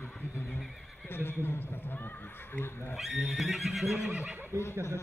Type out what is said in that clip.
Et là, et.